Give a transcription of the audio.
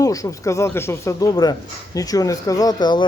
Ну, щоб сказати, що все добре, нічого не сказати, але.